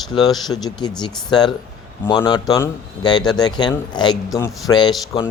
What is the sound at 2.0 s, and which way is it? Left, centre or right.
Speech, centre.